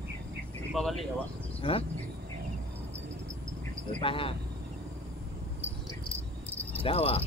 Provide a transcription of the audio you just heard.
Babalik awak. Hah? Lepas ha. Dah, wah.